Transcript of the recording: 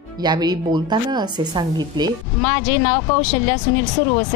यावेळी बोलताना असे सांगितले. माझे नाव कौशल्या सुनील सुरवसे.